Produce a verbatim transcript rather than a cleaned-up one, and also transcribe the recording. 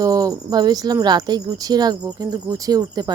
তো ভেবেছিলাম রাতেই গুছিয়ে রাখবো, কিন্তু গুছিয়ে উঠতে পারি।